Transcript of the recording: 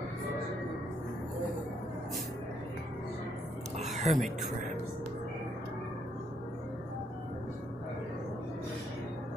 A hermit crab.